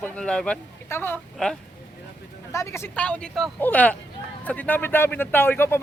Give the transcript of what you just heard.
Ng laban? Kita mo, Ha? ang dami kasing tao dito. Oo nga. Sa dinami-dami ng tao, ikaw pa.